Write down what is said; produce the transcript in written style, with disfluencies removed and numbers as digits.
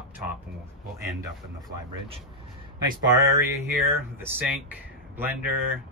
Up top, and we'll end up in the flybridge. Nice bar area here, the sink, blender.